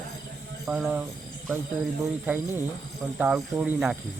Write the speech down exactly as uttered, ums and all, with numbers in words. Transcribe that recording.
પણ કંઈ ચોરી બોરી થઈ નહીં, પણ તાળું તોડી નાખ્યું.